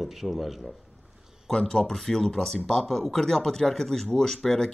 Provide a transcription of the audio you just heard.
Uma pessoa mais nova. Quanto ao perfil do próximo Papa, o Cardeal Patriarca de Lisboa espera